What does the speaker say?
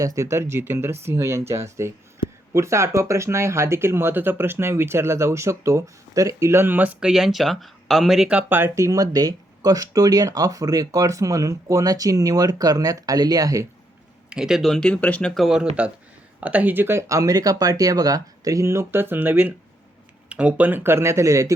हस्ते? तर जितेंद्र सिंह यांच्या हस्ते. पुढचा आठवा प्रश्न आहे, हा देखील महत्त्वाचा प्रश्न आहे, विचारला जाऊ शकतो. तर इलॉन मस्क यांच्या अमेरिका पार्टीमध्ये custodian of records म्हणून कोणाची निवड करण्यात आलेली आहे? इथे दोन तीन प्रश्न कव्हर होतात. आता ही जी काही अमेरिका पार्टी आहे बघा, तर ही नुकतंच नवीन ओपन करण्यात आलेली आहे. ती.